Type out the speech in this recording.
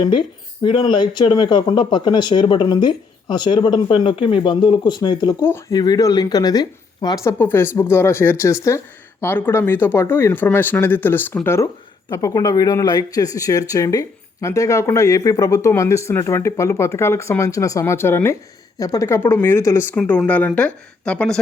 వీడియోను లైక్ చేయడమే కాకుండా పక్కనే షేర్ బటన్ ఉంది. ఆ షేర్ బటన్ పైన నొక్కి మీ బంధువులకు, స్నేహితులకు ఈ వీడియో లింక్ అనేది వాట్సాప్, ఫేస్బుక్ ద్వారా షేర్ చేస్తే వారు కూడా మీతో పాటు ఇన్ఫర్మేషన్ అనేది తెలుసుకుంటారు. తప్పకుండా వీడియోను లైక్ చేసి షేర్ చేయండి. అంతేకాకుండా ఏపీ ప్రభుత్వం అందిస్తున్నటువంటి పలు పథకాలకు సంబంధించిన సమాచారాన్ని ఎప్పటికప్పుడు మీరు తెలుసుకుంటూ ఉండాలంటే తప్పనిసరి.